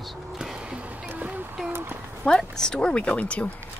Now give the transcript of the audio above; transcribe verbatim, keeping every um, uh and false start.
What store are we going to?